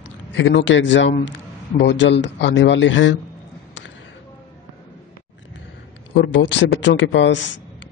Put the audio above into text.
इग्नू के एग्ज़ाम बहुत जल्द आने वाले हैं और बहुत से बच्चों के पास।